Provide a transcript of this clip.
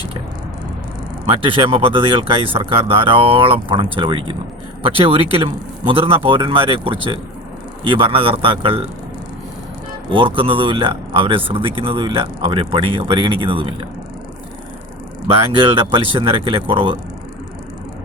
മറ്റ് ക്ഷേമ പദ്ധതികൾക്കായി സർക്കാർ ധാരാളം പണം ചെലവഴിക്കുന്നു. പക്ഷേ ഒരിക്കലും മുതിർന്ന പൗരന്മാരെക്കുറിച്ച് ഈ ഭരണകർത്താക്കൾ ഓർക്കുന്നതുമില്ല, അവരെ ശ്രദ്ധിക്കുന്നതുമില്ല, അവരെ പരിഗണിക്കുന്നതുമില്ല. ബാങ്കുകളുടെ പലിശ നിരക്കിലെ കുറവ്.